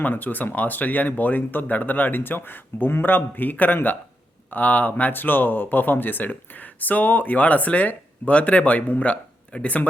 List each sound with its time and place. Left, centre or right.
0.0 s speech: left